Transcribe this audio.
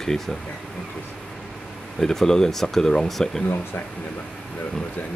Case. Yeah, one case. Like the fellow and sucker the wrong side. Wrong side, never. There was any.